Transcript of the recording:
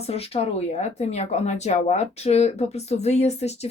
Rozczaruje tym, jak ona działa, czy po prostu wy jesteście